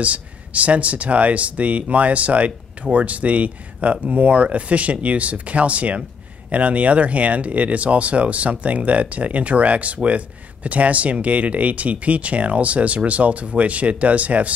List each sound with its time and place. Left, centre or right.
0.0 s speech: right